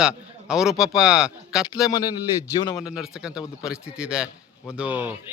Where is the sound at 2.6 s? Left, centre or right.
Centre.